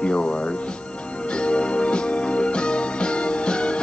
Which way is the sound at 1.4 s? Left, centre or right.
Left.